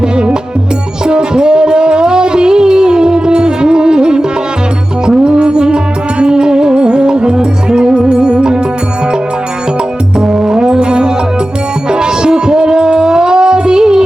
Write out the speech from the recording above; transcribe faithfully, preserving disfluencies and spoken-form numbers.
সুখের দিনগুলো তুমি নিয়ে গেছো। আমার সুখের।